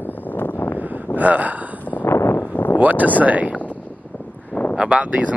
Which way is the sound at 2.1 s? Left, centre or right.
Left.